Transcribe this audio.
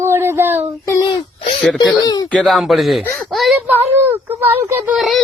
করে দাও প্লিজ। কেটা আম পড়েছে? ওরে ফারুক, ফারুককে ধরে।